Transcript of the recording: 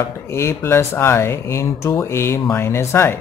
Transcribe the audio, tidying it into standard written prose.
A plus I into A minus I.